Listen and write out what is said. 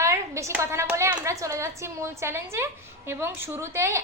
আর বেশি কথা না বলে আমরা চলে যাচ্ছি মূল চ্যালেঞ্জে এবং শুরুতেই।